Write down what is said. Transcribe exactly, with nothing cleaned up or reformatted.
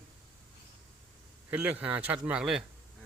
เห็นเลขหาชัดมากเลย